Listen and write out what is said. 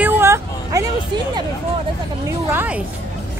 I never seen that before. That's like a new ride.